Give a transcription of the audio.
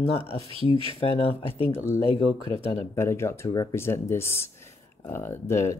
Not a huge fan of. I think Lego could have done a better job to represent this, the